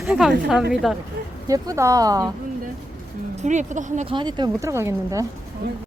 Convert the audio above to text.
감사합니다. 예쁘다. 예쁜데? 둘이 예쁘다. 나 강아지 때문에 못 들어가겠는데.